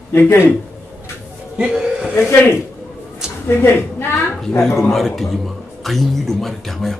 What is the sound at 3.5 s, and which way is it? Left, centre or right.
Speech, left.